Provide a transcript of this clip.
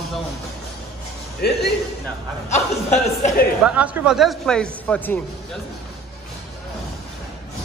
Is he? No, I don't know. I was about to say. But Oscar Valdez plays for a team. Does he?